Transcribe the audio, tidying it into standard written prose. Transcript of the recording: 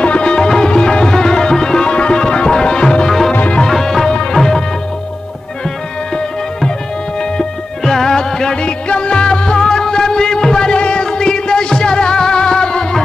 راکړي کم ناپوه طبیب پرهېز دي د شرابو.